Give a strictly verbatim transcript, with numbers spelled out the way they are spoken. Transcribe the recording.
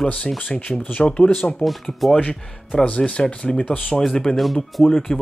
cinco centímetros de altura. Esse é um ponto que pode trazer certas limitações dependendo do cooler que